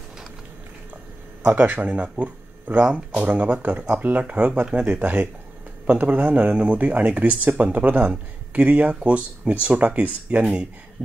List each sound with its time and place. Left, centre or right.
1.4 s speech: right